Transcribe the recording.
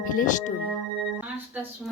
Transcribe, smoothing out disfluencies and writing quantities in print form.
Village story. 5টার সময়।